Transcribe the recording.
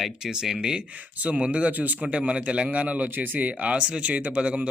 Like చేసేయండి. So ముందుగా చూసుకుంటే మన తెలంగాణలో వచ్చేసి ఆశ్రయ చేయూత పథకం.